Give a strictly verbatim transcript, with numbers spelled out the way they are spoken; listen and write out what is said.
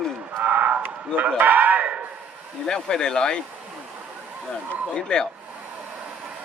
หนึ่ง เกือบแล้ว นี่แรงไฟได้หลาย นั่นติดแล้ว